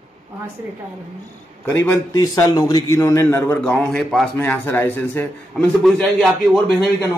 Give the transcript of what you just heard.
वहाँ से रिटायर हुई। करीबन 30 साल नौकरी की इन्होंने। नरवर गांव है पास में, यहाँ से रायसेन से। हम इनसे पूछना चाहेंगे आपकी और बहनें भी क्या?